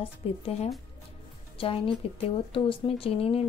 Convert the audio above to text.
पीते हैं, चाय नहीं पीते वो, तो उसमें चीनी नहीं।